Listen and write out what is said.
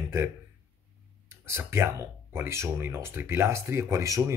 Sappiamo quali sono i nostri pilastri e quali sono i